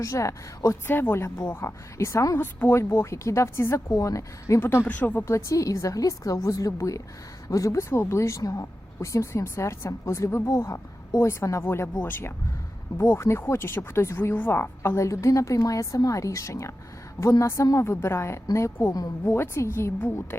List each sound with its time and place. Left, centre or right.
0.0 s speech: left
0.9 s speech: left
4.6 s speech: left
5.2 s a woman's voice: left